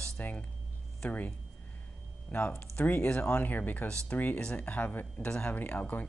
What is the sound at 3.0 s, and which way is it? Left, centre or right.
Speech, centre.